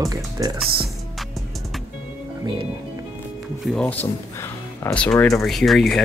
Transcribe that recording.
Look at this. I mean, pretty awesome. So right over here you have